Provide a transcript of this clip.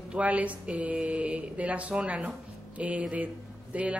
Virtuales de la zona, ¿no? De la